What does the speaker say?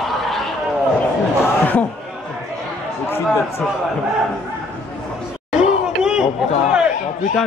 Aucune date. Oh putain. Oh putain.